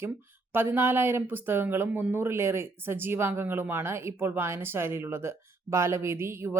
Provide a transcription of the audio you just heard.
14,000 പുസ്തകങ്ങളും 300-ലേറെ സജീവാംഗങ്ങളുമാണ് ഇപ്പോൾ വായനശാലയിലുള്ളത്. ബാലവേദി, യുവ.